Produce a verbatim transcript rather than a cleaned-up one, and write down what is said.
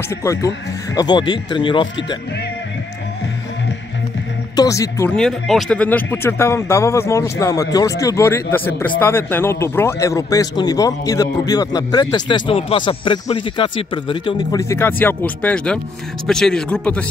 Който води тренировките. Този турнир, още веднъж подчертавам, дава възможност на аматьорски отбори да се представят на едно добро европейско ниво и да пробиват напред. Естествено, това са предквалификации, предварителни квалификации. Ако успееш да спечелиш групата си,